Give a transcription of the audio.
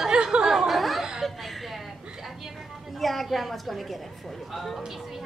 Have you ever had it? Yeah, Grandma's going to get it for you. Okay, so you